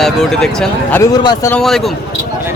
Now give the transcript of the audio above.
গরুটি দেখছেন। হাবিবুর ভাই, আসসালামু আলাইকুম।